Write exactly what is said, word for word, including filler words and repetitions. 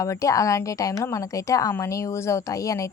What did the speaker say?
కాబట్టి అలాంటి టైంలో మనకైతే ఆ మనీ యూజ్ అవుతాయి అని.